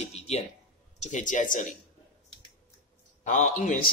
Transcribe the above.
笔电就可以接在这里，然后音源。